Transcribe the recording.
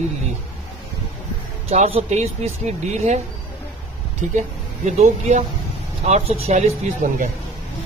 ली। 423 piece की deal है, ठीक है। ये दो किया, 846 पीस बन गए।